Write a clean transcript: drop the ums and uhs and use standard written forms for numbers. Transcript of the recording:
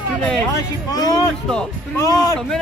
Další, pojď! Místo,